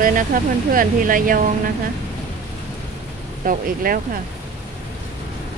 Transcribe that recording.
เลยนะคะเพื่อนๆที่ระยองนะคะ ตกอีกแล้วค่ะ